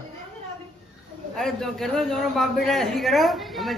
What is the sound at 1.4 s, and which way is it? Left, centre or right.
A man's voice, centre.